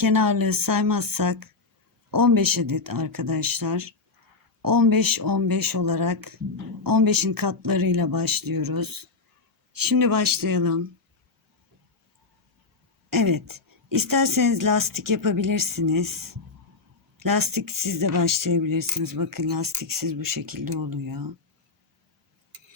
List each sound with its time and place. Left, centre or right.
0.0 s speech: right
13.1 s speech: right